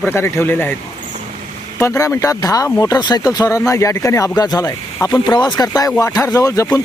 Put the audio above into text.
प्रकारे ठेवलेले आहेत. 15 मिनिटात 10 मोटरसायकल स्वारांना या ठिकाणी अपघात झाला आहे. आपण प्रवास करताय, वाठारजवळ जपून.